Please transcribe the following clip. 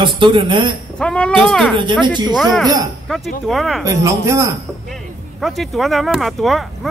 Student ne, cov student ces nej tsis show thiab. Koj tsis tuav mas. Pes hloov thiab mas. Koj tsis tuav ntag maj mam tuav.